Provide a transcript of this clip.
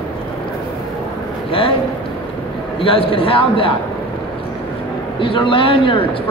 Okay? You guys can have that. These are lanyards.